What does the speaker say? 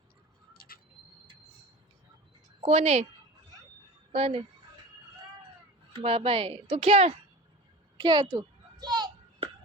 कोण आहे? कोण आहे? बाबा आहे. तू खेळ खेळ तू.